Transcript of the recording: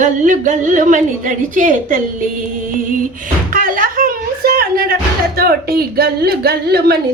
గల్లు గల్లుమని నడిచే తల్లి, కలహంస నడకలతోటి గల్లు గల్లుమని.